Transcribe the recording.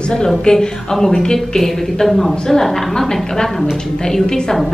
Rất là ok. Một cái thiết kế với cái tông màu rất là lạ mắt này, các bác nào mà chúng ta yêu thích sản phẩm.